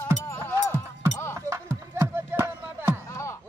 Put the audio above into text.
చెప్పులు తిరిగాడికి వచ్చాడు అనమాట.